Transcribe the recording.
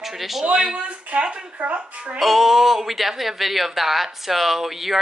Traditionally. Boy, was Captain Croc trained. Oh, we definitely have video of that. So you